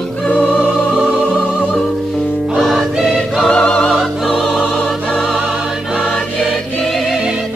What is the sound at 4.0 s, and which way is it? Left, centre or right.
Music, centre.